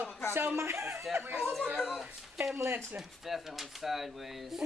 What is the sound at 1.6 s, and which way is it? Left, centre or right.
Speech, centre.